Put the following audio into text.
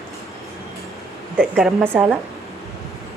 Garam masala.